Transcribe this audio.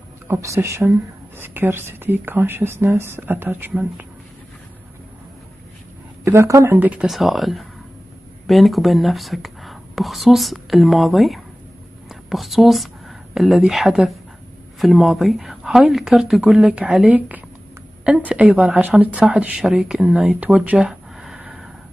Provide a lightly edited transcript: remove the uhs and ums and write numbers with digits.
Obsession، scarcity consciousness، attachment. إذا كان عندك تساؤل بينك وبين نفسك بخصوص الماضي، بخصوص الذي حدث في الماضي، هاي الكرت يقول لك عليك أنت أيضا عشان تساعد الشريك إنه يتوجه.